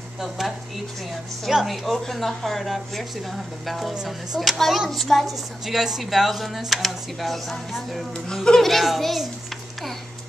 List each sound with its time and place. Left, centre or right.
1.5 s a woman's voice: centre
3.9 s speech: centre
4.4 s a woman's voice: centre
8.3 s a woman's voice: centre